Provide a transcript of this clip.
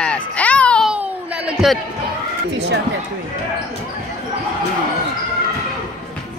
Oh, that look good. He shot that three.